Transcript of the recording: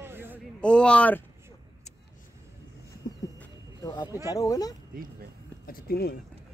OR। तो आपके चारों हो गए ना? तीन हुए। अच्छा तीन हुए।